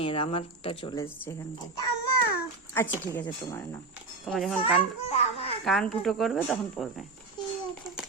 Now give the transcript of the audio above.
আমারটা চলে এসেছে এখান থেকে। আচ্ছা ঠিক আছে, তোমার না, তোমার যখন কান কান ফুটো করবে তখন পড়বে। ঠিক আছে।